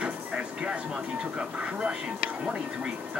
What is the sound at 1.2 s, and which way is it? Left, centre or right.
Speech, right.